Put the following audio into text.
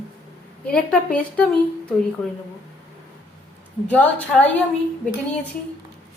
এর একটা পেস্ট আমি তৈরি করে নেব। জল ছাড়াই আমি বেটে নিয়েছি।